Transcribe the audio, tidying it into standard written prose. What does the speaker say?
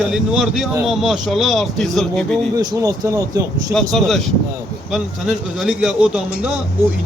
Elin vardı ama maşallah altı zırh Normalde gibiydi. 15-16 tane atlayan kuşu kısmet. Bak kardeş. He abi. Ben senin özellikle o damında o.